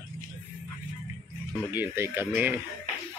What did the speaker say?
Maghihintay kami.